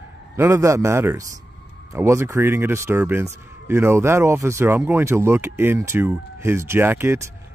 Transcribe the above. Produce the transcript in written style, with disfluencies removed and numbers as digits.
None of that matters. I wasn't creating a disturbance. You know, that officer, I'm going to look into his jacket.